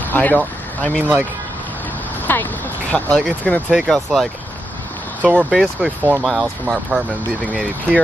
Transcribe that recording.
I don't, I mean like, Kind of. Like it's going to take us like, so we're basically 4 miles from our apartment leaving Navy Pier.